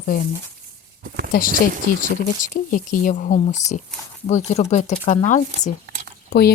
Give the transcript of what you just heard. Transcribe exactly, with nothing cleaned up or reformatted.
Та ще ті черв'ячки, які є в гумусі, будуть робити канальці, по